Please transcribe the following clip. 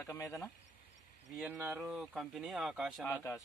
రకం ఏదైనా? VNR company Akash. Akash.